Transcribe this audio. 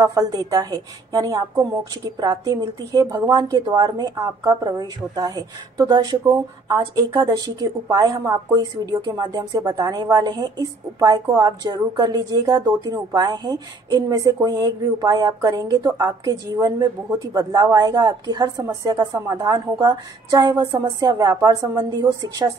फल देता है, यानी आपको मोक्ष की प्राप्ति मिलती है, भगवान के द्वार में आपका प्रवेश होता है। तो दर्शकों, आज एकादशी के उपाय हम आपको इस वीडियो के माध्यम से बताने वाले हैं। इस उपाय को आप जरूर कर लीजिएगा। 2-3 उपाय हैं, इनमें से कोई एक भी उपाय आप करेंगे तो आपके जीवन में बहुत ही बदलाव आएगा, आपकी हर समस्या का समाधान होगा, चाहे वह समस्या व्यापार संबंधी हो, शिक्षा।